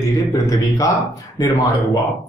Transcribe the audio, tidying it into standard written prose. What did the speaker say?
धीरे पृथ्वी का निर्माण हुआ।